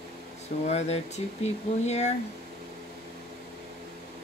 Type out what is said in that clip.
So are there two people here?